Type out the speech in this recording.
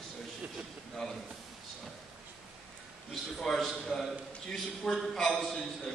Association. Sorry. Mr. Forrest, do you support the policies that